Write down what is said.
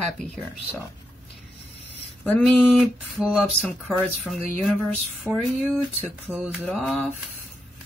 Happy here. So let me pull up some cards from the universe for you to close it off.